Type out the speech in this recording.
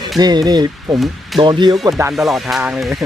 นี่ผมโดนพี่เขากดดันตลอดทางเลย